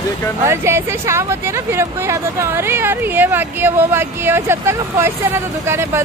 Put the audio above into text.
और जैसे शाम होती है ना, फिर हमको याद आता है, अरे यार ये बाकी है, वो बाकी है, और जब तक हम पहुंचते हैं ना तो दुकानें बंद।